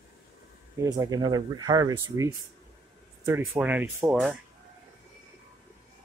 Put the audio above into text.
Here's like another harvest wreath, $34.94.